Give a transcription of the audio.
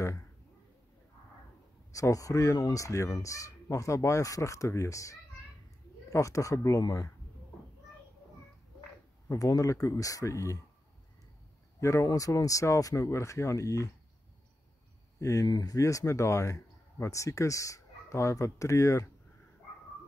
Sal groei in ons lewens. Mag daar baie vrugte wees. Pragtige blomme. 'n Wonderlike oes vir U. Here, ons wil onsself nou oorgee aan U en wees met daai wat siek is, daai wat treur.